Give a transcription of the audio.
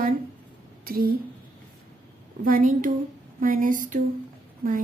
1 3 1 into minus 2.